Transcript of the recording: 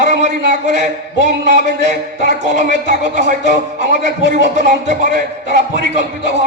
মারামারি না করে, বোম না বেঁধে তারা কলমের তাকতে হয়তো আমাদের পরিবর্তন আনতে পারে। তারা পরিকল্পিতভাবে।